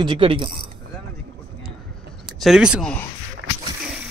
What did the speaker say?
ஜிக்கு அடிக்கும். சரி வீசுங்க.